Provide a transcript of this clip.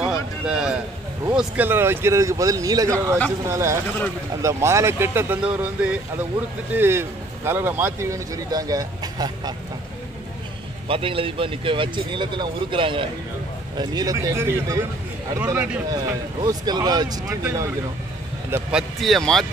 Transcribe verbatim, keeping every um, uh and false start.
இந்த ரோஸ் கலரை வைக்கிறதுக்கு பதில் நீல கலரை வச்சதுனால அந்த மாலை கெட்ட தந்தவர் வந்து அதை உருத்துட்டு கலரை மாற்றி வேணும்னு சொல்லிட்டாங்க. பார்த்தீங்களா, இப்போ நிற்க வச்சு நீளத்தெல்லாம் உருக்குறாங்க. நீளத்தை எடுத்துக்கிட்டு அடுத்த ரோஸ் கலரை வச்சுட்டு நீளம் வைக்கணும். அந்த பத்தியை மாற்றி.